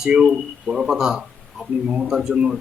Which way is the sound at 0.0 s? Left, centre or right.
Centre.